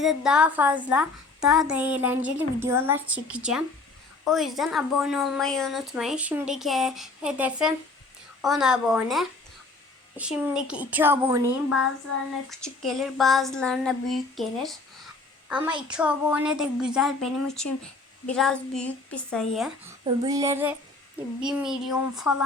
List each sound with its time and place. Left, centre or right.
0.0 s a child's voice: centre
20.1 s female singing: centre
21.4 s a child's voice: centre